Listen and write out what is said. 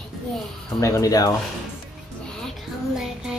Dạ. Hôm nay con đi đâu? Dạ, hôm nay con.